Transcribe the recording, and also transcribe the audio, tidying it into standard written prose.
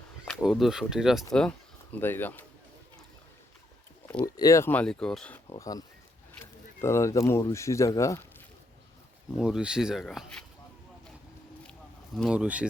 ও 10 ফুটি রাস্তা দাইরাম। ও এক মালিকর ওখান, তারা এটা মরুষি জায়গা, মরুষি জায়গা, মরুষি।